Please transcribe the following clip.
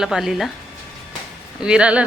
पालीला वीराला.